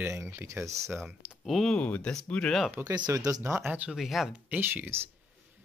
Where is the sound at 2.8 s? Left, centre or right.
Right.